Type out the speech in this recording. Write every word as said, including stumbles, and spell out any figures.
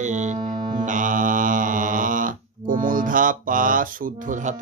না, কোমল ধা পা শুদ্ধ ধাতে।